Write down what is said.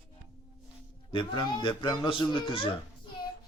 Deprem nasıldı kızım?